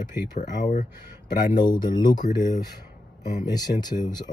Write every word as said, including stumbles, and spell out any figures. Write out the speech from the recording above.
Pay per hour, but I know the lucrative um, incentives.